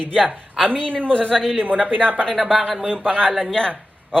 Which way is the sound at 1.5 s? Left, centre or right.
Right.